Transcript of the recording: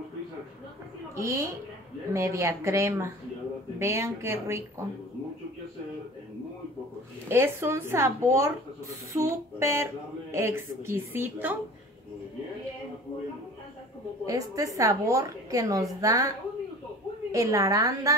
Y media crema. Vean qué rico. Es un sabor súper exquisito. Este sabor que nos da el arándano.